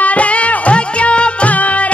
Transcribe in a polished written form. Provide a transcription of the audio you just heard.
रे हो गयो।